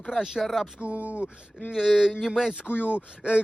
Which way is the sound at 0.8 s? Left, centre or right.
Right.